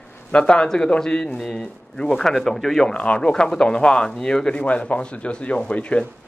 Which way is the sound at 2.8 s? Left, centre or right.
Left.